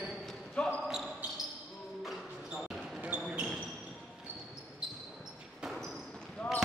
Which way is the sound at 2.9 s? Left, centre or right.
Right.